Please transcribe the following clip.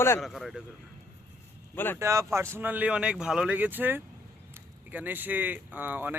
বলেন। বলেন। ওটা পার্সোনালি অনেক ভালো লেগেছে। এখানে এসে অনেক।